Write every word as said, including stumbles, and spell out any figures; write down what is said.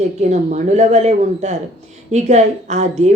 చెక్కిన మణుల వలె ఉంటారు. ఇక ఆ దేవి.